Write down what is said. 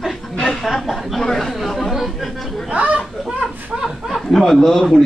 You know, I love when